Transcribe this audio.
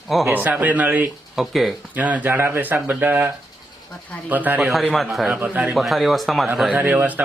પેશાબે નળી. હા, ઝાડા પેશાબ બધા પથારી. પથારીમાં જ થાય. હા, પથારીમાં. પથારી અવસ્થામાં જ થાય. હા, પથારી અવસ્થા.